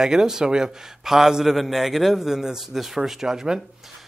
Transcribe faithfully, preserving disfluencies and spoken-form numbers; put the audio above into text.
Negative, so we have positive and negative in this, this first judgment.